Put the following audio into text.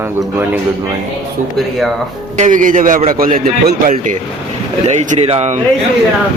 Good morning, good morning. શુક્રિયા. આવી ગઈ છે ભાઈ આપણા કોલેજની ફૂલ પાર્ટી. જય શ્રી રામ.